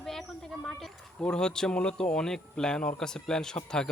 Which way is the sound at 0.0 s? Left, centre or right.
Centre.